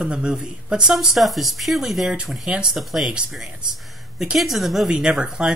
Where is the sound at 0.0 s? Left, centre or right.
Centre.